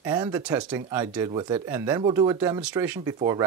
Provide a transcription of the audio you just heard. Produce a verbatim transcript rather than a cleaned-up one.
and the testing I did with it, and then we'll do a demonstration before wrapping.